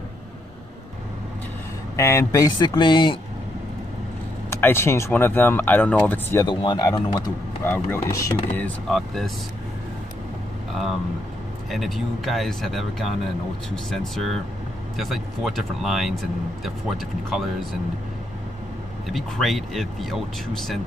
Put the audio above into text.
And basically, I changed one of them. I don't know if it's the other one. I don't know what the real issue is of this. And if you guys have ever gotten an O2 sensor, there's like 4 different lines and they're 4 different colors, and it'd be great if the O2